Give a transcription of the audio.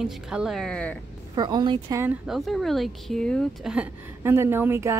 Change color for only 10. Those are really cute. And the Nomige